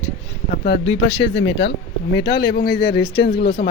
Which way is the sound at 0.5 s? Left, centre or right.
Left.